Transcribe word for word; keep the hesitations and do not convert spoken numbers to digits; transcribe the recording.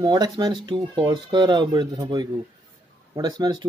Mod x minus two whole square ആകുമ്പോൾ എന്ത് സംഭവിക്കൂ? Mod x minus two.